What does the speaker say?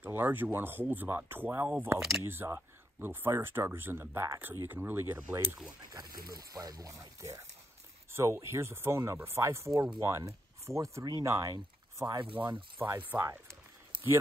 The larger one holds about 12 of these little fire starters in the back, so you can really get a blaze going. I got a good little fire going right there. So here's the phone number, 541-439-5155. Get